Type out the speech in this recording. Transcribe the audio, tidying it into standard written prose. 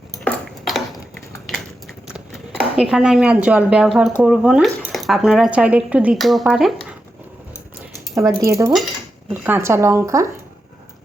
এখানে আমি আর জল ব্যবহার করব না, আপনারা চাইলে একটু দিতেও পারেন। এবার দিয়ে দেবো কাঁচা লঙ্কা।